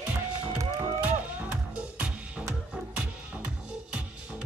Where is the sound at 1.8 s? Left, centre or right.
Centre.